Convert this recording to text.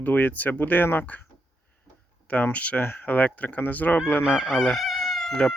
Будується будинок. Там ще електрика не зроблена, але для